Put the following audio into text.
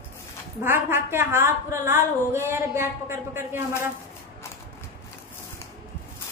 भाग भाग के हाथ पूरा लाल हो गया यार, बैग पकड़ पकड़ के हमारा।